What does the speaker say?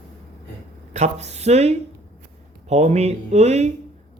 네. 값의 범위의.